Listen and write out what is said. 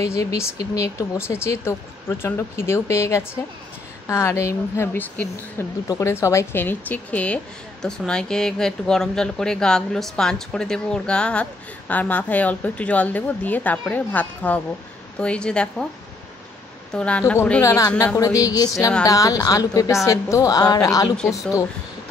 এই যে বিস্কিট নিয়ে একটু বসেছি, তো প্রচণ্ড খিদেও পেয়ে গেছে। আর এই বিস্কিট দুটো করে সবাই খেয়ে নিচ্ছি। খেয়ে তো সোনাইকে একটু গরম জল করে গাগুলো স্পাঞ্জ করে দেবো, ওর গা হাত, আর মাথায় অল্প একটু জল দেবো, দিয়ে তারপরে ভাত খাওয়াবো। তো এই যে দেখো, তো রান্না করে দিয়ে গিয়েছিলাম ডাল, আলু পেঁপে সেদ্ধ আর আলু পোস্ত।